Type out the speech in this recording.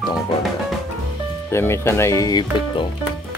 Itong cord. Kasi minsan naiipit to.